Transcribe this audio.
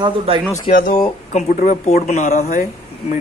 तो डायग्नोस किया तो कंप्यूटर पे पोर्ट बना रहा था ये।